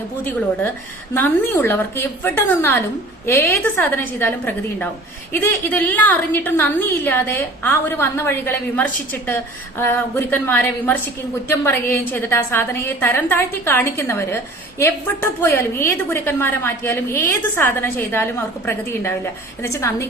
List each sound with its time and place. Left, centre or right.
0.3 s a woman's voice: centre